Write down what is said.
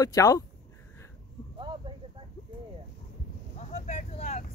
Tchau. Ó, a barriga tá cheia. Ó o Roberto lá.